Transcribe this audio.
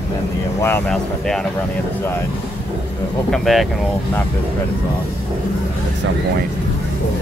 And then the Wildmouse went down over on the other side. But we'll come back and we'll knock those credits off at some point.